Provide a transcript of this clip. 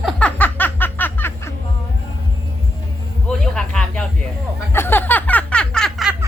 พูดอยู่ข้างๆเจ้าเสีย